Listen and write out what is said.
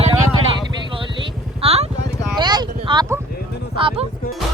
ఆ? ఏయ్, ఆపు ఆపు.